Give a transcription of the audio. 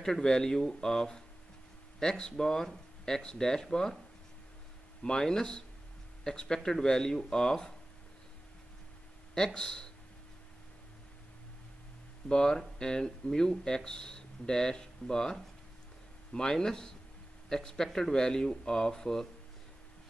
Value of x bar x dash bar minus expected value of x bar and mu x dash bar minus expected value of.